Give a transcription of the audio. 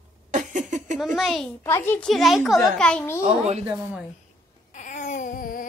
Mamãe, pode tirar e colocar em mim? Olha o olho da mamãe.